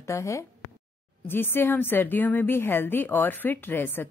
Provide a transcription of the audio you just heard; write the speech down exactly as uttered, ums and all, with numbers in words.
है, जिससे हम सर्दियों में भी हेल्दी और फिट रह सकते।